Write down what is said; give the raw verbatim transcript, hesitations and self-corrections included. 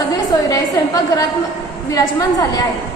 सगळे सोयरे स्वयंपाकघरात विराजमान झाले आहेत.